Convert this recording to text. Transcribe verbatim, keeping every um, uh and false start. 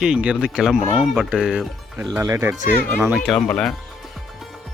இங்கேருந்து கிளம்பணும். பட்டு எல்லாம் லேட் ஆயிடுச்சு, அதனால நான் கிளம்பலை.